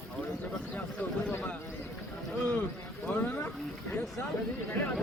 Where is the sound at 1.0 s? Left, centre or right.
Left.